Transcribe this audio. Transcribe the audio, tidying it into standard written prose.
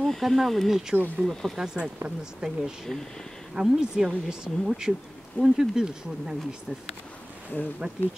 Каналу нечего было показать по-настоящему. А мы сделали с ним очень. Он любил журналистов, в отличие.